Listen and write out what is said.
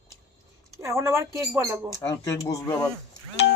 এখন আবার কেক বানাবো। এখন কেক বসবে আবার।